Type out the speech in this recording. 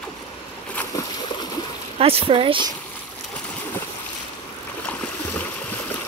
That's fresh.